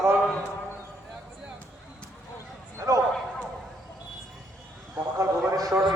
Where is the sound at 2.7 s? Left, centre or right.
Right.